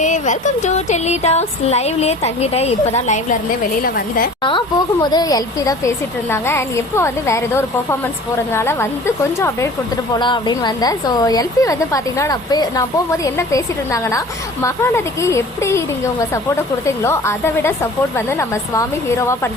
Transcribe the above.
Welcome to Telly Talks. லைவ்லேயே தங்கிட்டேன். இப்போ தான் லைவ்ல இருந்தே வெளியில வந்தேன். நான் போகும்போது எல்பி தான் பேசிட்டு இருந்தாங்க. அண்ட் இப்போ வந்து வேற ஏதோ ஒரு பெர்ஃபார்மன்ஸ் போகிறதுனால வந்து கொஞ்சம் அப்டேட் கொடுத்துட்டு போகலாம் அப்படின்னு வந்தேன். ஸோ எல்பி வந்து பார்த்தீங்கன்னா, நான் போகும்போது என்ன பேசிட்டு இருந்தாங்கன்னா, மகாநதிக்கு எப்படி நீங்கள் உங்கள் சப்போர்ட்டை கொடுத்தீங்களோ அதை விட சப்போர்ட் வந்து நம்ம சுவாமி ஹீரோவாக பண்ணுற.